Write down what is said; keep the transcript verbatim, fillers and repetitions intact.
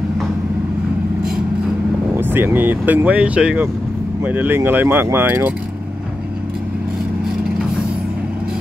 โอ้เสียงนี่ตึงไว้เฉยครับไม่ได้เร่งอะไรมากมายเนาะ